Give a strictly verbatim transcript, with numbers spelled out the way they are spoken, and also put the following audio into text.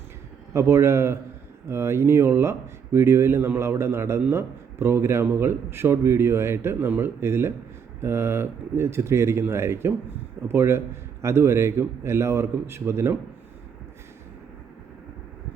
അപ്പോൾ ഇനിയുള്ള വീഡിയോയിൽ നമ്മളവിടെ നടന്ന പ്രോഗ്രാമുകൾ ഷോർട്ട് വീഡിയോ ആയിട്ട് നമ്മൾ ഇതിൽ ചിത്രീകരിക്കുന്നതായിരിക്കും. അപ്പോൾ അതുവരേക്കും എല്ലാവർക്കും ശുഭദിനം.